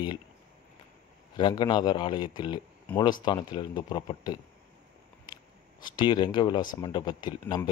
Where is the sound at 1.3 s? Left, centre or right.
Centre.